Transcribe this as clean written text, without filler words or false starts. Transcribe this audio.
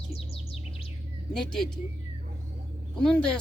Ne dedi? Bunun da.